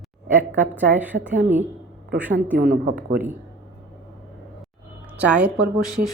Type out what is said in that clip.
এক কাপ চায়ের সাথে আমি প্রশান্তি অনুভব করি। চায়ের পর্ব শেষ।